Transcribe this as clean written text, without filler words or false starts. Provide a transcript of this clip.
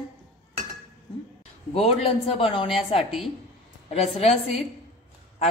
गोड लोणचं बनवण्यासाठी रसरशीत.